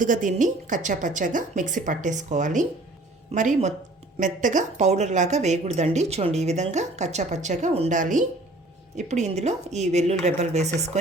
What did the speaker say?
ముందుగా దీన్ని కచ్చా పచ్చగా మిక్సీ పట్టేసుకోవాలి. మరి మెత్తగా పౌడర్ లాగా వేయకూడదండి. చూడండి, ఈ విధంగా కచ్చా పచ్చగా ఉండాలి. ఇప్పుడు ఇందులో ఈ వెల్లుల్లి రెబ్బలు వేసేసుకొని.